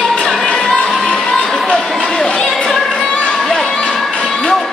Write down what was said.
It's not big deal. Yes. No.